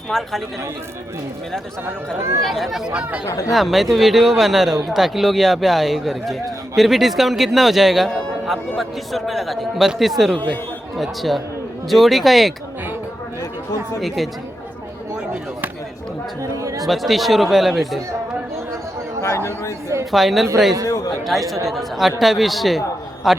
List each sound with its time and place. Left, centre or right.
0.1 s a man's voice: centre
2.1 s speech: right
2.4 s a man's voice: centre
2.9 s speech: centre
3.2 s a man's voice: left
3.5 s a man's voice: centre
16.4 s speech: right
16.8 s a man's voice: centre
20.1 s a man's voice: centre
20.8 s a man's voice: left
21.7 s a man's voice: centre